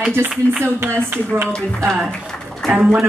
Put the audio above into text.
I've just been so blessed to grow up with, I'm one